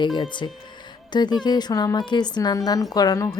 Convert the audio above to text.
গেছে। তো এদিকে সোনামাকে স্নান দান করানো।